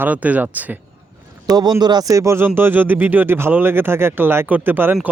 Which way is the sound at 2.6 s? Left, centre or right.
Right.